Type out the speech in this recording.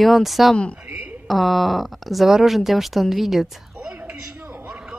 И он сам заворожен тем, что он видит.